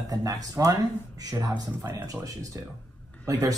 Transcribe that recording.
The next one should have some financial issues too. Like there's